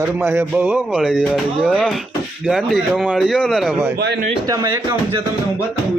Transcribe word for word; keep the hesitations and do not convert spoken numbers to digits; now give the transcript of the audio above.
ઘરમાં હે બહુ હો પડે દિવાળી જો ગાંડી કમાડી હો તારા ભાઈ. ભાઈ નું ઇન્સ્ટામાં એકાઉન્ટ છે, તમને હું બતાવું.